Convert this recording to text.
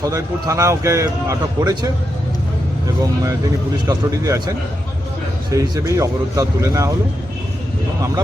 সদয়পুর থানা ওকে আটক করেছে এবং তিনি পুলিশ কাস্টডিতে আছেন। সেই হিসেবেই অবরোধটা তুলে নেওয়া হলো এবং আমরা।